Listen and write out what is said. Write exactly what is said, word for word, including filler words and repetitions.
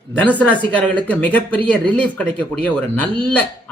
தனுசு ராசிக்காரர்களுக்கு மிகப்பெரிய ரிலீஃப் கிடைக்கக்கூடிய ஒரு நல்ல.